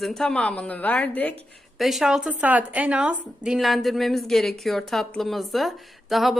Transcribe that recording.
Tamamını verdik. 5-6 saat en az dinlendirmemiz gerekiyor tatlımızı. Daha